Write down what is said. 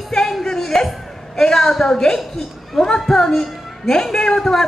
選組です。笑顔と元気をモットーに年齢を問わず。